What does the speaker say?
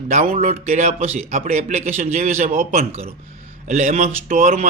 Download કર્યા પછી આપણે એપ્લિકેશન જેવી સાહેબ ઓપન કરો એટલે એમાં સ્ટોરમાં.